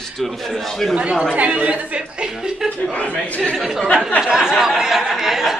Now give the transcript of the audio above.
Doing the finale. Jazz harmony over here.